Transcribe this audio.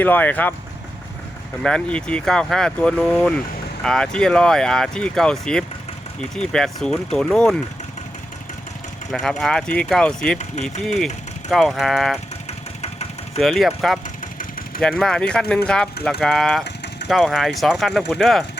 100ครับ จากนั้น ET 95 ตัวนูน RT 100 RT 90 ET 80 ตัวนูนนะครับ RT 90 ET 95 เสือเรียบครับ ยันมามีขั้นหนึ่งครับ แล้วก็95อีก2ขั้นทั้งผุนเด้อ